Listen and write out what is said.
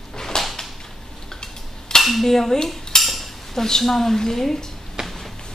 Белый, толщина 0,9.